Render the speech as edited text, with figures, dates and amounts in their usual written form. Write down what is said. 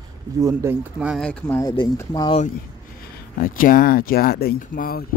យួនដេញខ្មែរ ខ្មែរដេញខ្មោច អាចារ្យអាចារ្យដេញខ្មោច។